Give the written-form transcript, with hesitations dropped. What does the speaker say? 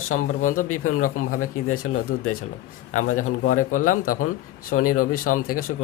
সোমবার পর্যন্ত বিভিন্ন রকমভাবে কী দিয়েছিল? দুধ দিয়েছিল। আমরা যখন গড়ে করলাম তখন শনি, রবি, সোম থেকে শুক্র।